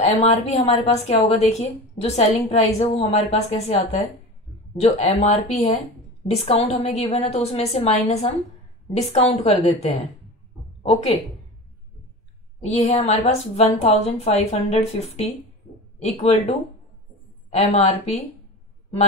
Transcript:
MRP हमारे पास क्या होगा, देखिए जो सेलिंग प्राइस है वो हमारे पास कैसे आता है, जो MRP है डिस्काउंट हमें गिवन है तो उसमें से माइनस हम डिस्काउंट कर देते हैं। ओके, ये है हमारे पास 1550 equal to MRP।